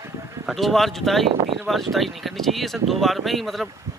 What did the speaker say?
अच्छा। 2 बार जुताई, 3 बार जुताई नहीं करनी चाहिए, सिर्फ 2 बार में ही मतलब।